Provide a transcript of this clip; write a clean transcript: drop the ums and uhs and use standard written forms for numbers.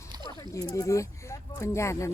ยืนดีๆ เพิ่นย้านนั่น